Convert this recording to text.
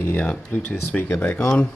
The Bluetooth speaker back on.